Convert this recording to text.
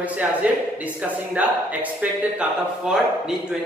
হৈছে আজিৰ discussing the expected cut off for NEET.